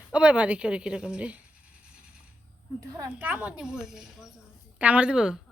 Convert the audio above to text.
ও ভাই, বাড়ি করে কিরকম রে? কামড় দিব। কামড় দিব।